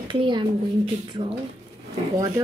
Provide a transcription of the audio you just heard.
I am going to draw border.